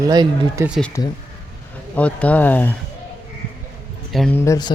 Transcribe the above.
ಎಲ್ಲ ಇಲ್ಲಿ ಡೀಟೇಲ್ಸ್ ಇಷ್ಟು. ಅವತ್ತು ಎಂಡರ್ಸ್.